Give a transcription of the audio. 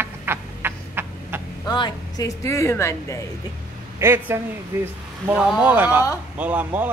Ai, siis tyhmän neiti. Et sä niin, siis me ollaan molemmat.